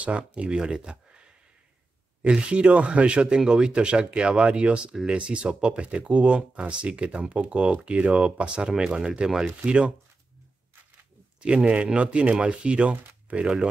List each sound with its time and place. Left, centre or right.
0.0 s speech: right
0.5 s speech: right
2.4 s speech: right
11.4 s speech: right